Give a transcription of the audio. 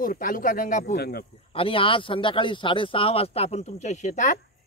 तालुका गंगापूर. गंगापूर. आणि आज संध्याकाळी 6:30 वाजता आपण तुमच्या शेतात.